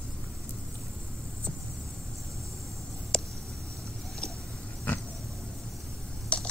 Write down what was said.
(no speech)